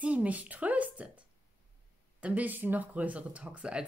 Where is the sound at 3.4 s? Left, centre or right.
Right.